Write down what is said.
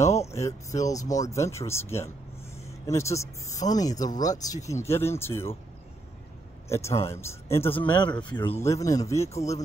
It feels more adventurous again. And it's just funny the ruts you can get into at times. And it doesn't matter if you're living in a vehicle, living